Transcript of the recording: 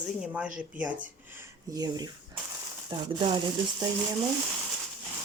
Майже 5 єврів. Так, далі достаємо.